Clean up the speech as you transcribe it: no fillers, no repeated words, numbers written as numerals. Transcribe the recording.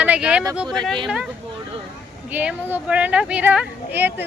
Game ಗೊಬ್ಬಡ, game ಗೊಬ್ಬಡಂಡ ಪಿರ ಏತ್.